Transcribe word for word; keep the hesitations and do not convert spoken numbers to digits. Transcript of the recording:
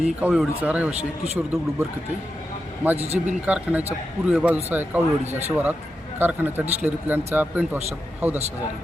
मी कावळेवाडीचा रहिवासी आहे, किशोर दगडू बरकते. माझी जमीन कारखान्याच्या पूर्व बाजूस आहे. कावळेवाडीच्या शिवारात कारखान्याच्या डिस्लरी प्लॅन्टच्या पेंट वॉशप हौदाशेजारी.